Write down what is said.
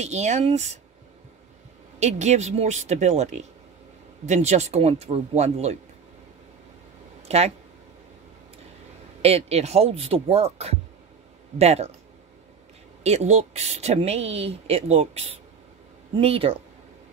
The ends, it gives more stability than just going through one loop. Okay? It holds the work better. It looks, to me, it looks neater.